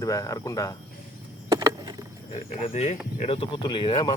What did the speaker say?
দিবা আর কোনটা? এটা দি, এটা তো পুতুলি না।